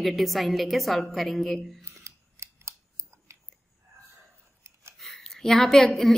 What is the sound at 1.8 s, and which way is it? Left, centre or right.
Scissors, right.